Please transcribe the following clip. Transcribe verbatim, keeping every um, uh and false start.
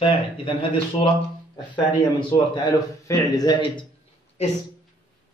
فاعل. إذن هذه الصورة الثانية من صور تآلف فعل زائد اسم.